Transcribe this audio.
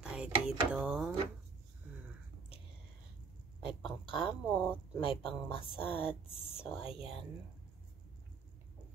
Tayo dito. May pangkamot, may pang-massage. So, ayan.